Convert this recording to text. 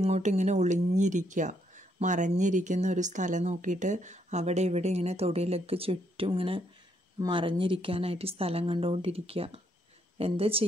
ഇങ്ങോട്ടും ഇങ്ങനെ ഒളിഞ്ഞിരിക്കുക, മറഞ്ഞിരിക്കുന്ന ഒരു സ്ഥലം നോക്കിയിട്ട് അവിടെ ഇവിടെ ഇങ്ങനെ തൊടിയിലൊക്കെ ചുറ്റും ഇങ്ങനെ മറഞ്ഞിരിക്കാനായിട്ട് സ്ഥലം കണ്ടുകൊണ്ടിരിക്കുക. എന്താ?